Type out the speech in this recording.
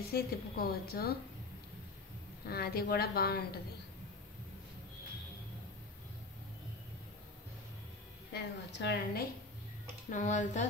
తిప్పుకోవచ్చు, అది కూడా బాగుంటుంది. చూడండి, నువ్వులతో.